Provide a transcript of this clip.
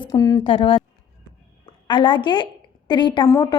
తర్వాత అలాగే 3 టమోటో.